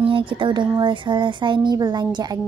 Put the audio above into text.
Kita udah mulai selesai nih belanjaannya.